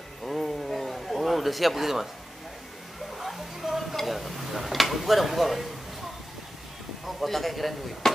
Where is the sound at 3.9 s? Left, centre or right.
Centre.